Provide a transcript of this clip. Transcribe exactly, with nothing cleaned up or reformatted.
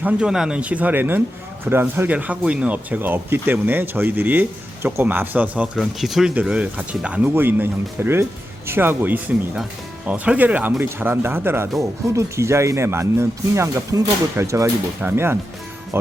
현존하는 시설에는 그러한 설계를 하고 있는 업체가 없기 때문에 저희들이 조금 앞서서 그런 기술들을 같이 나누고 있는 형태를 취하고 있습니다. 어, 설계를 아무리 잘한다 하더라도 후드 디자인에 맞는 풍량과 풍속을 결정하지 못하면 어,